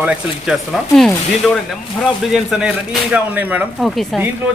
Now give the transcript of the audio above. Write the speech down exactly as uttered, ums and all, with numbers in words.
XL ఇచ్చేస్తున్నాం. దీంట్లో కూడా number of designs అనేవి రెడీగా ఉన్నాయి madam. Okay sir. దీంట్లో.